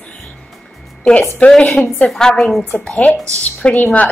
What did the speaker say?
The experience of having to pitch pretty much